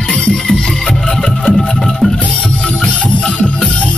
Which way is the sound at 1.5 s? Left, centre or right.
Centre.